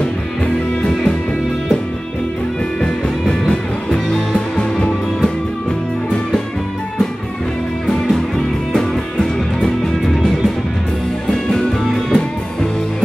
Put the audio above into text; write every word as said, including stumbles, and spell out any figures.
(no speech)